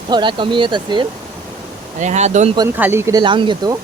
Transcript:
थोडा कमी येत असेल. आणि ह्या दोन पण खाली इकडे लावून घेतो.